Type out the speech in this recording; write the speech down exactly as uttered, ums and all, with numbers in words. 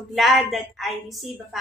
Glad that I received a